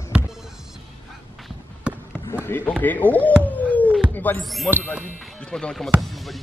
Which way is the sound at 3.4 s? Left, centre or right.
Centre.